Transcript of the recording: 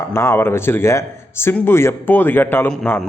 நான் அவரை வச்சுருக்கேன். சிம்பு எப்போது கேட்டாலும் நான்.